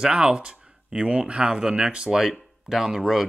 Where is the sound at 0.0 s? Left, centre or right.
Centre.